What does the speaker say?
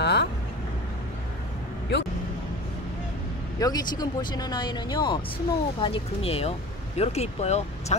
여기 지금 보시는 아이는요, 스노우 바니 금이에요. 이렇게 이뻐요.